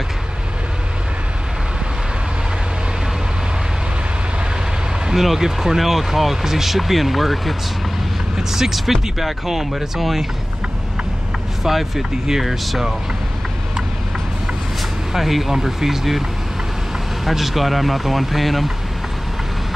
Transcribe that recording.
And then I'll give Cornell a call because he should be in work. It's 6:50 back home, but it's only 5:50 here, so I hate lumber fees, dude. I'm just glad I'm not the one paying them.